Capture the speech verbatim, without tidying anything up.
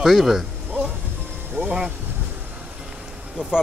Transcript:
Aí, velho. Porra. Porra. Tô falando.